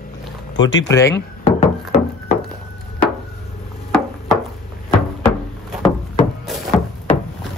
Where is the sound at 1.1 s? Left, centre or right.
Left.